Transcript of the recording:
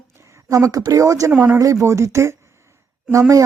நமக்கு பிரயோஜனமானவர்களை போதித்து நம்மை.